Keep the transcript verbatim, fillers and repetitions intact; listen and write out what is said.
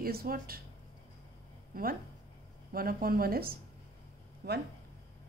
Is what? one. one upon one is one.